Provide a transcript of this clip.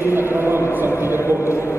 Роман, Санкт-Петербург.